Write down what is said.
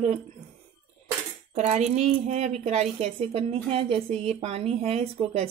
करारी नहीं है अभी, करारी कैसे करनी है, जैसे ये पानी है इसको कैसे।